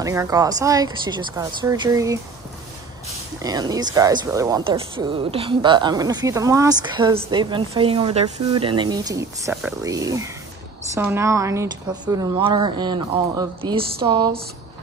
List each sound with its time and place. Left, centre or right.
0.0 s speech: centre
3.4 s speech: centre